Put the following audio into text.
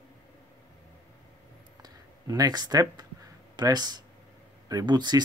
Next step, press reboot system.